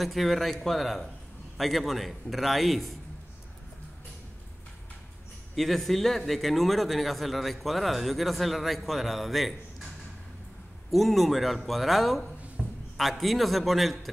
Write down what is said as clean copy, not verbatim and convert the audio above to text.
Se escribe raíz cuadrada? Hay que poner raíz y decirle de qué número tiene que hacer la raíz cuadrada. Yo quiero hacer la raíz cuadrada de un número al cuadrado. Aquí no se pone el 3.